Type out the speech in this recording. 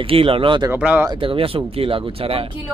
Kilo, ¿no? Te comías un kilo a cucharada. Un kilo.